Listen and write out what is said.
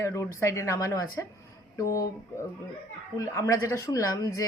Road সাইডে নামানো আছে। তো আমরা যেটা শুনলাম যে।